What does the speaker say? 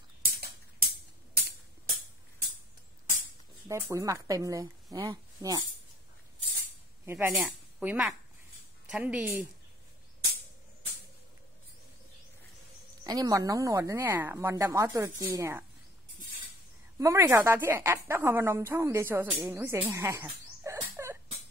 ได้ปุ๋ยหมักเต็มเลยเนี่ย เห็นป่ะเนี่ยปุ๋ยหมัก ชั้นดี อันนี้หมอนน้องหนวดนะเนี่ยหมอนดำออสตุรกีเนี่ย มัมรีข่าวตาที่แอดนครพนมช่องเดโชสุอินอุ้ยเสียงแหบ